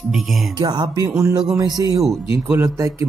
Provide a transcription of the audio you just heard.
begin. क्या आप भी उन लोगों में से ही हो जिनको लगता है कि